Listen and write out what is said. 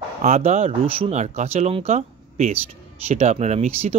আদা, রসুন আর কাঁচা লঙ্কা পেস্ট, সেটা আপনারা মিক্সিতেও।